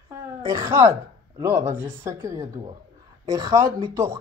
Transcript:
אחד, לא, אבל זה סקר ידוע. אחד מתוך